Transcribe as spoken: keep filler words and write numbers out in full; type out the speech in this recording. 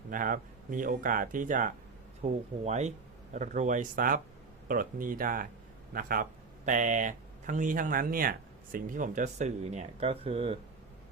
นะครับ มีโอกาสที่จะถูกหวยรวยทรัพย์ปลดหนี้ได้นะครับ แต่ทั้งนี้ทั้งนั้นเนี่ยสิ่งที่ผมจะสื่อเนี่ยก็คือ